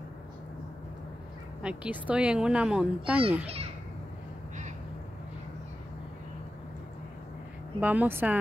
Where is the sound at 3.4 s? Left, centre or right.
Right.